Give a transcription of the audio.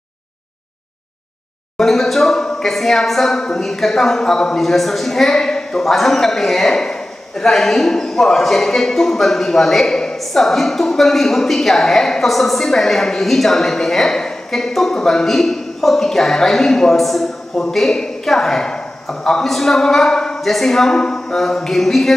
Morning बच्चों, कैसे हैं आप सब? उम्मीद करता हूं आप अपनी जगह सुरक्षित हैं। तो आज हम करते हैं राइमिंग वर्ड्स यानी कि तुकबंदी वाले शब्द। ये तुकबंदी होती क्या है, तो सबसे पहले हम यही जान लेते हैं कि तुकबंदी होती क्या है, राइमिंग वर्ड्स होते क्या है। अब आपने सुना होगा, जैसे हम गेम भी खेलते